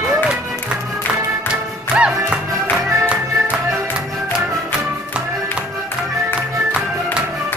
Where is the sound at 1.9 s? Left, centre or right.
Centre.